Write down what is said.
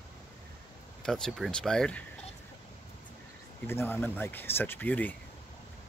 I felt super inspired, even though I'm in like such beauty.